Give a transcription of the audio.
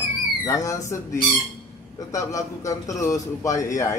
Jangan sedih, tetap lakukan terus upaya. Ya,